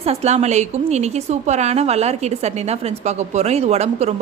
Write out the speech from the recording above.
அஸ்ஸலாமு அலைக்கும். இன்றைக்கி சூப்பரான வல்லார்கீரை சட்னி தான் ஃப்ரெண்ட்ஸ் பார்க்க போகிறோம். இது உடம்புக்கு ரொம்ப